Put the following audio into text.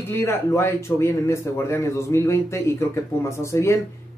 Lira lo ha hecho bien en este Guardianes 2020 y creo que Pumas hace bien.